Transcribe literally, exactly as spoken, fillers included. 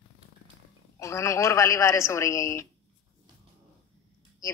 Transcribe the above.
घनघोर वाली बारिश हो रही है ये। ये।